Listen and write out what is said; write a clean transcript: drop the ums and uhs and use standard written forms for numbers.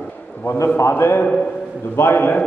இப்போ வந்து ஃபாதர் துபாயில்.